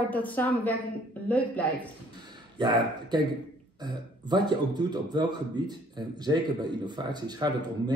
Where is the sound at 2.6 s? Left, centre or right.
Centre.